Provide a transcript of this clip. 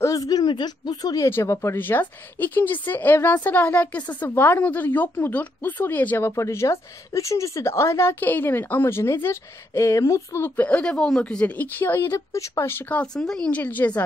Özgür müdür? Bu soruya cevap arayacağız. İkincisi, evrensel ahlak yasası var mıdır yok mudur? Bu soruya cevap arayacağız. Üçüncüsü de ahlaki eylemin amacı nedir? Mutluluk ve ödev olmak üzere ikiye ayırıp üç başlık altında inceleyeceğiz.